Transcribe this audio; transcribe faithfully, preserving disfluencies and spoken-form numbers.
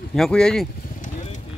यहाँ कोई है जी?